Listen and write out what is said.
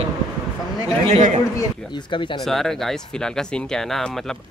इसका भी channel. Sir guys, फिलहाल का सीन क्या है ना, हम मतलब।